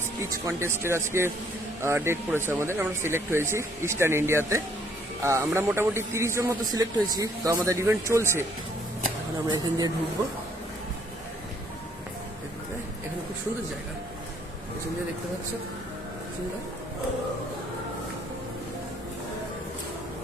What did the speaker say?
Speech কন্টেস্টের আজকে date পড়েছে আমাদের, আমরা সিলেক্ট হয়েছি ইস্টার্ন ইন্ডিয়াতে। আমরা মোটামুটি 30 জন মতো সিলেক্ট হয়েছি। তো আমাদের ইভেন্ট চলছে, এখন আমরা এখান দিয়ে ঢুকবো। এখানে খুব সুন্দর জায়গা, পেছন দিয়ে দেখতে পাচ্ছ, সুন্দর।